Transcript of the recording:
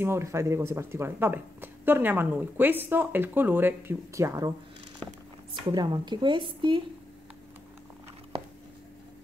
Per fare delle cose particolari. Vabbè, torniamo a noi. Questo è il colore più chiaro. Scopriamo anche questi.